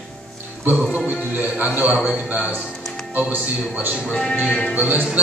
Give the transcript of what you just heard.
But before we do that, I know I recognize Overseer while she wasn't here, but let's.